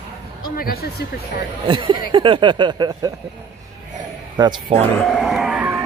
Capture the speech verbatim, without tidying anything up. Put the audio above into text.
Oh my gosh, that's super sharp. That's funny.